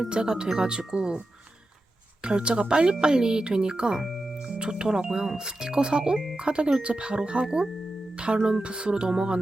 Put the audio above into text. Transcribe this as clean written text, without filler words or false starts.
결제가 돼가지고 결제가 빨리빨리 되니까 좋더라고요. 스티커 사고 카드 결제 바로 하고 다른 부스로 넘어가는.